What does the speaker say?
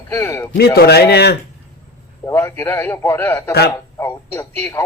คือ มีตัวไหนเนี่ย แต่ว่าสิได้โยมพ่อเด้อแต่ ครับ ว่าเอาเรื่องที่เขา